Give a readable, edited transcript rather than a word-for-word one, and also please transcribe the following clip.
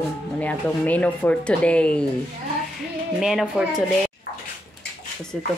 Muna atong menu for today. Menu for today. Kasi ito.